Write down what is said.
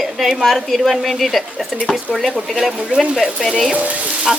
മാറി തീരുവാൻ വേണ്ടിയിട്ട് SNDP സ്കൂളിലെ കുട്ടികളെ മുഴുവൻ പേരെയും ആ.